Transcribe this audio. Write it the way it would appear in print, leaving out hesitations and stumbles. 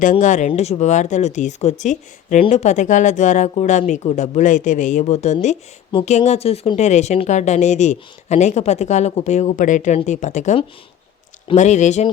విధంగా రెండు శుభవార్తలు తీసుకొచ్చి రెండు పథకాల ద్వారా కూడా మీకు డబ్బులు అయితే వేయబోతోంది. ముఖ్యంగా చూసుకుంటే రేషన్ కార్డు అనేది అనేక పథకాలకు ఉపయోగపడేటువంటి పథకం. మరి రేషన్